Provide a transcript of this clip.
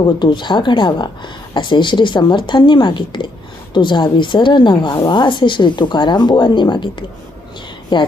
तुझा घडावा असे श्री समर्थांनी मागितले. तुझा विसर न व्हावा असे श्री तुकाराम बुवांनी मागितले. या.